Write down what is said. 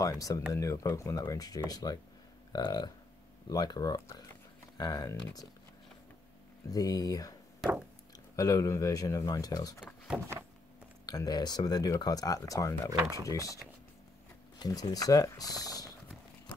Some of the newer Pokemon that were introduced, like Lycanroc and the Alolan version of Ninetales. And there's some of the newer cards at the time that were introduced into the sets.